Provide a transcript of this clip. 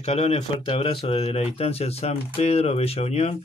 Escalones, fuerte abrazo desde la distancia, San Pedro, Bella Unión.